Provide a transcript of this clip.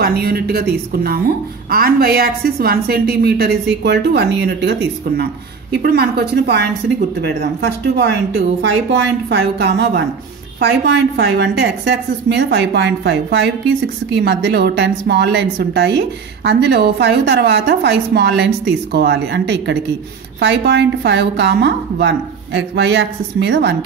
1 యూనిట్గా తీసుకున్నాము. On y axis 1 centimetre is equal to 1 యూనిట్గా తీసుకున్నాం. ఇప్పుడు మనకు వచ్చిన పాయింట్స్ని గుర్తుపెడదాం. First point 5.5, 1. 5.5 అంటే ఎక్స్ యాక్సిస్ మీద 5.5, 5కి 6కి మధ్యలో 10 స్మాల్ లైన్స్ ఉంటాయి. అందులో 5 తర్వాత 5 స్మాల్ లైన్స్ తీసుకోవాలి. అంటే ఇక్కడికి 5.5, 1 why axis మీద 1.